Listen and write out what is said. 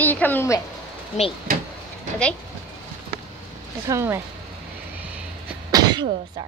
You're coming with me, okay? You're coming with. Oh, sorry.